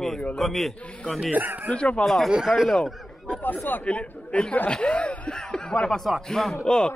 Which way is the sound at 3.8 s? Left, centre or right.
Left.